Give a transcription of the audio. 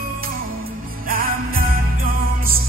I'm not gonna.